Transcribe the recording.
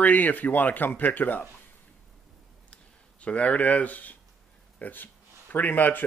If you want to come pick it up. So there it is. It's pretty much